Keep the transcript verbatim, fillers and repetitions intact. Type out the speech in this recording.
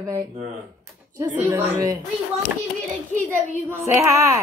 Babe. No. Just a little bit. We won't give you the keys if you won't. Say hi.